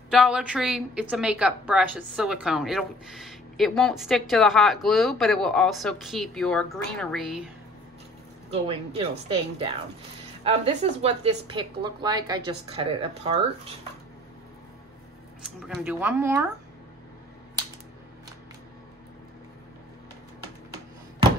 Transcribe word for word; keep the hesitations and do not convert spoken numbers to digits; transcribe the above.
Dollar Tree. It's a makeup brush. It's silicone. It'll, it won't stick to the hot glue, but it will also keep your greenery going, you know, staying down. Um, this is what this pick looked like. I just cut it apart. We're gonna do one more.